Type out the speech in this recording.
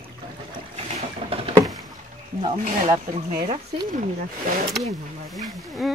No, hombre, la primera sí, mira, estaba bien amarilla.